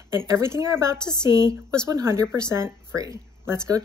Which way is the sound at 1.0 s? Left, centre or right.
Centre.